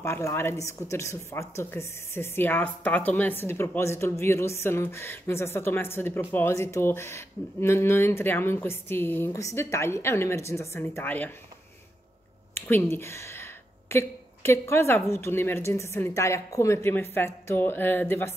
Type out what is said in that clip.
Parlare, a discutere sul fatto che se sia stato messo di proposito il virus, non sia stato messo di proposito, non entriamo in questi dettagli, è un'emergenza sanitaria. Quindi, che cosa ha avuto un'emergenza sanitaria come primo effetto devastante?